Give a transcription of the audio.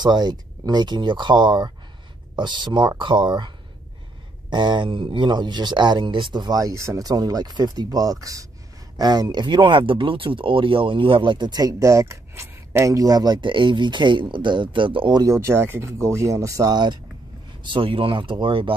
Like making your car a smart car, and you know, you're just adding this device, and it's only like 50 bucks. And if you don't have the Bluetooth audio and you have like the tape deck and you have like the AVK, the audio jack, it can go here on the side, so you don't have to worry about.